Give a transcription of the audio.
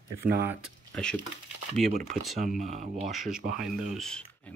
If not, I should be able to put some washers behind those. And